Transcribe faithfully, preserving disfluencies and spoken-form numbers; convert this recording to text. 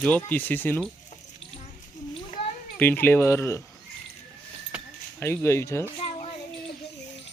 જો પીસીસીનું પ્રિન્ટ લેવર આવી ગયું છે.